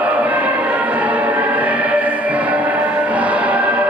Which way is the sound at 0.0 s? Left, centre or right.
Right.